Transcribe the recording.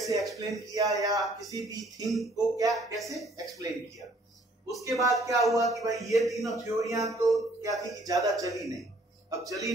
Explain किया या किसी भी थिंग को क्या कैसे एक्सप्लेन किया। उसके बाद क्या हुआ कि भाई ये तीनों थ्योरियां तो क्या थी कि ज्यादा चली नहीं। अब चली।